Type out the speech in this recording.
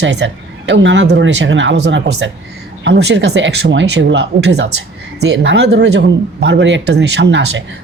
চাইছেন এবং নানা ধরনের সেখানে আলোচনা করছেন। মানুষের কাছে এক সময় সেগুলো উঠে যাচ্ছে যে নানা ধরনের যখন বারবারই একটা জিনিস সামনে আসে,